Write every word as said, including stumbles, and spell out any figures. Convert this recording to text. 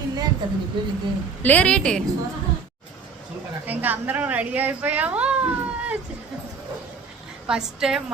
లేరేటి. ఇంకా అందరం రెడీ అయిపోయాము. First time.